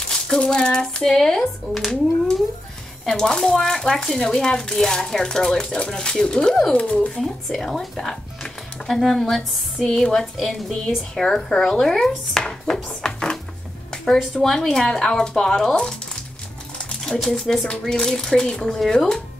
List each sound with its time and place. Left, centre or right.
0.1 s speech: centre
3.1 s speech: centre
6.7 s speech: left
7.2 s speech: centre
12.4 s chopping: centre
14.3 s speech: centre
17.0 s speech: centre